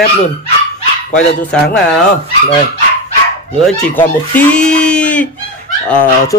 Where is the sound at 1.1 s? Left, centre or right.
Left.